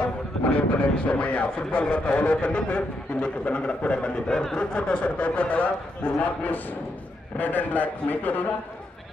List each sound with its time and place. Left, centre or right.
0.5 s a man's voice: left